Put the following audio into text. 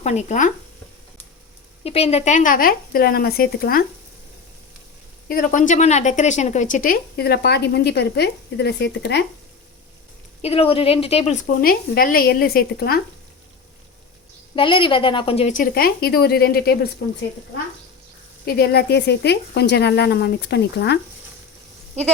பண்ணிக்கலாம். இப்போ இந்த தேங்காவை இதில் நம்ம சேர்த்துக்கலாம். இதில் கொஞ்சமாக நான் டெக்கரேஷனுக்கு வச்சுட்டு இதில் பாதி முந்தி பருப்பு இதில் சேர்த்துக்கிறேன். இதில் ஒரு 2 டேபிள் ஸ்பூனு வெள்ளை எள்ளு சேர்த்துக்கலாம். வெள்ளரி விதை நான் கொஞ்சம் வச்சுருக்கேன், இது ஒரு 2 டேபிள் ஸ்பூன் சேர்த்துக்கலாம். இது எல்லாத்தையும் சேர்த்து கொஞ்சம் நல்லா நம்ம மிக்ஸ் பண்ணிக்கலாம். இது.